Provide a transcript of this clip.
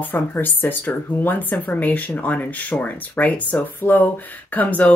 From her sister who wants information on insurance, right? So Flo comes over.